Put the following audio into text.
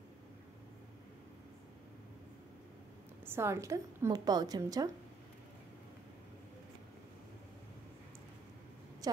Salt ముప్పావు చెంచా.